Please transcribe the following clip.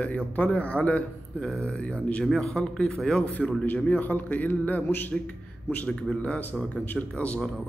يطلع على يعني جميع خلقه فيغفر لجميع خلقه إلا مشرك بالله، سواء كان شرك أصغر أو.